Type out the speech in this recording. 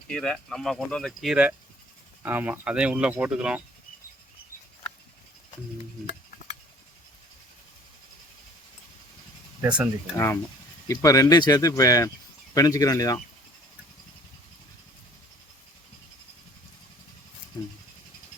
கீரை நம்ம கொண்டு வந்த கீரை. ஆமாம், அதையும் உள்ளே போட்டுக்கிறோம். பிசைஞ்சிக்கலாம். ஆமாம், இப்போ ரெண்டையும் சேர்த்து இப்போ பிணைஞ்சிக்கிற வேண்டியதான்.